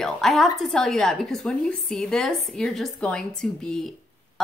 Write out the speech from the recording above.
I have to tell you that because when you see this, you're just going to be